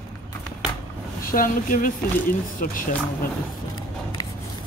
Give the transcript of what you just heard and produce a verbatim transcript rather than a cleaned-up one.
Sean, look if you see the instruction over this.